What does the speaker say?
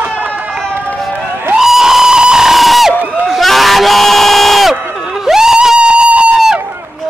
Caralho!